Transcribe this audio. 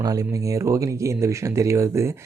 போனாலுமே ரோகிணிக்கு இந்த விஷயம் தெரிய வருது.